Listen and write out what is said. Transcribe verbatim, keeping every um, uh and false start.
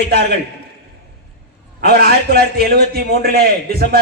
வைத்தார்கள். அவர் ஆயிரத்தி தொள்ளாயிரத்தி எழுபத்தி மூன்றிலே டிசம்பர்.